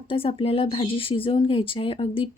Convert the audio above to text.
आताच आपल्याला भाजी शिजवून घ्यायची आहे. अगदी.